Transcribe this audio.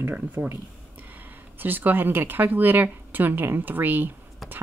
140. So just go ahead and get a calculator. 203 times